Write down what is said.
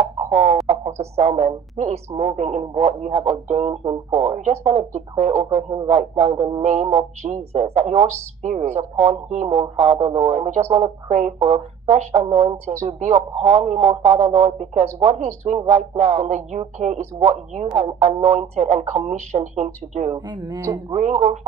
Called Apostle Selman. He is moving in what you have ordained him for. We just want to declare over him right now in the name of Jesus that your spirit is upon him, O Father Lord. And we just want to pray for a fresh anointing to be upon him, O Father Lord, because what he's doing right now in the UK is what you have anointed and commissioned him to do. Amen. To bring, O